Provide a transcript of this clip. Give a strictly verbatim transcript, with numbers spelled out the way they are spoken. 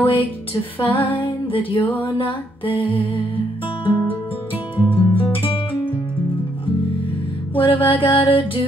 Wake to find that you're not there. What have I gotta do?